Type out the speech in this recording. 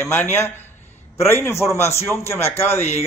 Alemania, pero hay una información que me acaba de llegar.